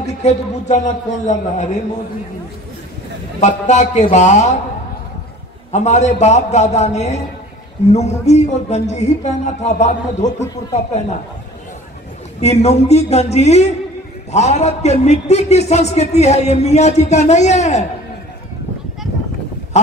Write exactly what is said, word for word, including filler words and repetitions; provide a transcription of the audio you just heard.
दिखे तो बुझ जाना कौन लड़ रहा है। अरे मोदी जी, पत्ता के बाद हमारे बाप दादा ने लुंगी और गंजी ही पहना था, बाद में धोती कुर्ता पहना। ये लुंगी गंजी भारत के मिट्टी की संस्कृति है, ये मियां जी का नहीं है।